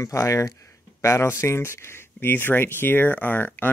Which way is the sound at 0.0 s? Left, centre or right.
Left.